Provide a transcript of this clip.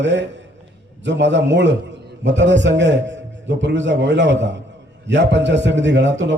जो माझा मूळ मतदारसंघ आहे, जो पूर्वीचा गोयला होता, या पंचायत समिती गणातून.